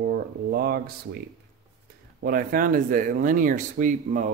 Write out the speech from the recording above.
Or log sweep. What I found is that in linear sweep mode,